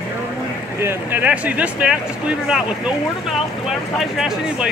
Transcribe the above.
And actually this mat, just believe it or not, with no word of mouth, no advertising, ask anybody,